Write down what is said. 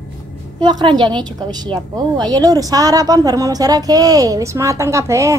Iwak keranjangnya juga wis siap. Oh, ayo lur, sarapan bareng Mama Zahra ke. Wis matang kabeh.